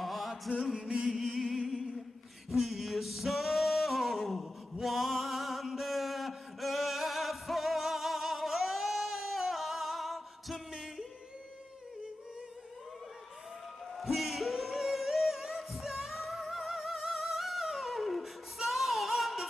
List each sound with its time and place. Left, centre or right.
0.0 s music: centre
0.7 s music: centre
1.0 s music: centre
2.5 s singing: centre
10.7 s music: centre
13.9 s music: centre